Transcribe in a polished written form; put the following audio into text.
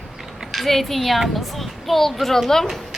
Zeytinyağımızı dolduralım.